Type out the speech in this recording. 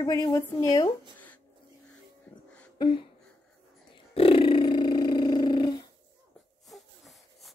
Everybody, what's new?